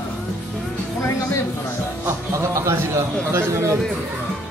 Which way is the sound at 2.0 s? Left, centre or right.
Right.